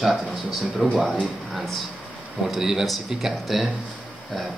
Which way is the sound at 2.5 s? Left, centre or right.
Centre.